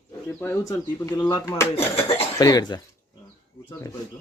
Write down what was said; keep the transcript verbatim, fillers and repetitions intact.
ते पाय उचलती, पण तिला लात मारायचं. पलीकडचा. उचलते पाय तो.